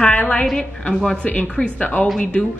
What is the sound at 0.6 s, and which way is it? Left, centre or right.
A woman's voice, centre.